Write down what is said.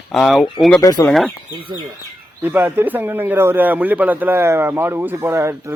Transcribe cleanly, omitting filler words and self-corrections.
உங்க பேர் சொல்லுங்க. இப்போ திருசங்குங்கிற ஒரு முள்ளிப்பள்ளத்தில் மாடு ஊசி போட.